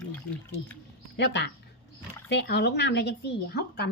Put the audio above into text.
นี่ แล้วก็ใส่เอาลงน้ำแล้วจังซี่เฮากำ